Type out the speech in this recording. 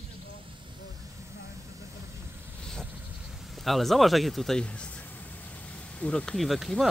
Ale zobacz, jakie tutaj jest urokliwe klimaty.